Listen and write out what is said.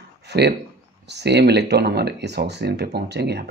फिर same electron हमारे इस ऑक्सीजन पे पहुंचेंगे, यहाँ।